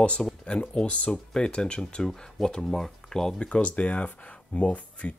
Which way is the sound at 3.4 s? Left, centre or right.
Left.